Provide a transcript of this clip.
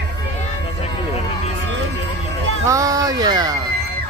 Oh yeah.